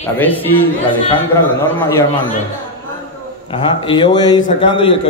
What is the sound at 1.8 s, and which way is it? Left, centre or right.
Speech, centre.